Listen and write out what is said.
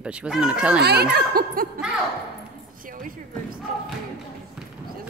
But she wasn't going to tell anyone. She always reverts to food. She doesn't.